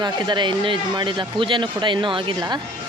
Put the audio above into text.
ಹಾಕಿದ್ದಾರೆ, ಇನ್ನೂ ಇದು ಮಾಡಿಲ್ಲ, ಪೂಜೆನೂ ಕೂಡ ಇನ್ನೂ ಆಗಿಲ್ಲ.